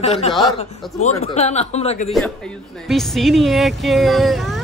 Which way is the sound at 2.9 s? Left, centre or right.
Centre.